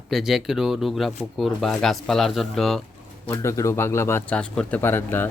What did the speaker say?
আপনি যে কোনো নোংরা পুকুর বা গাছপালার জন্য অন্য কোনো বাংলা মাছ চাষ করতে পারেন না।